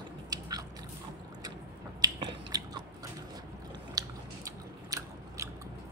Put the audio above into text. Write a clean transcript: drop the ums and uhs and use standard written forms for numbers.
(no speech)